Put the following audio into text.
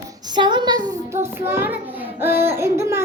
Salam əziz dostlar. İndi mən